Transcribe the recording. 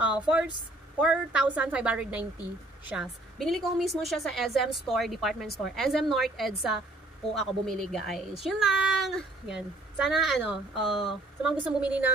4,590 siya. Binili ko mismo siya sa SM Store, department store. SM North EDSA po ako bumili, guys. Yun lang. Yan. Sana, sa mga gustong bumili ng